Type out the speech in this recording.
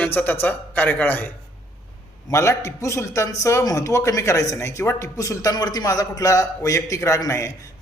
त्याचा कार्यकाळ आहे. मला टिपू सुलतानचं महत्त्व कमी करायचं नाही किंवा टिपू सुलतानवरती माझा कुठला वैयक्तिक राग नाही आहे.